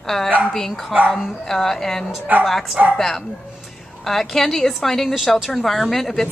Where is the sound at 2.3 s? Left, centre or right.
Right.